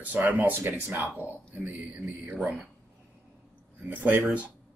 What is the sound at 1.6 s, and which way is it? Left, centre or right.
Speech, right.